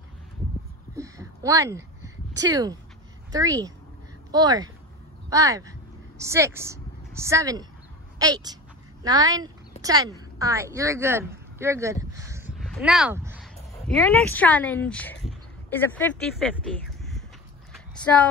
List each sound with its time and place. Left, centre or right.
0.9 s a sound: centre
2.3 s speech: centre
13.9 s a woman's voice: centre
18.0 s female singing: centre